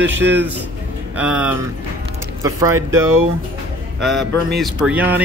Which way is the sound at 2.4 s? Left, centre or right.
Centre.